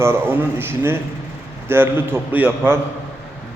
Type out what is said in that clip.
Onun işini derli toplu yapar.